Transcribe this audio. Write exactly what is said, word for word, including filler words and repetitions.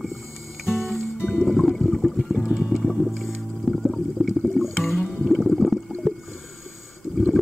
(no speech)